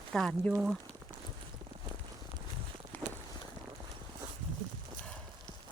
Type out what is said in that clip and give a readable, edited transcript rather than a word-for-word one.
การอยู่